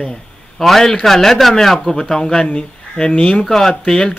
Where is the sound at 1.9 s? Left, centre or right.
Left.